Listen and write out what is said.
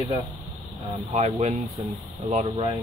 Weather, high winds and a lot of rain.